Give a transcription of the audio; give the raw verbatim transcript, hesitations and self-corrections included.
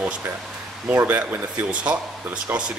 Horsepower. More about when the fuel's hot, the viscosity.